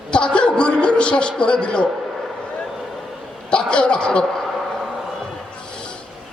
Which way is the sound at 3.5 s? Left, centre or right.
Left.